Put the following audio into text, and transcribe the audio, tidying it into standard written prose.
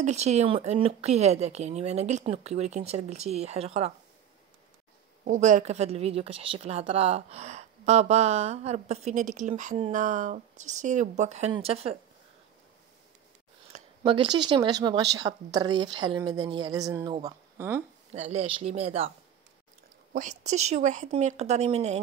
قلتي لهم نكي هذاك، يعني أنا قلت نكي ولكن انت قلتي حاجة أخرى. وباركه في هذا الفيديو كتحشي في الهضرة، بابا ربى فينا ديك المحنة، سيري باك حنته. ما قلتيش لي علاش ما بغاش يحط الدريه في الحالة المدنية على زنوبه؟ علاش؟ لماذا؟ وحتى شي واحد ما يقدر يمنعني.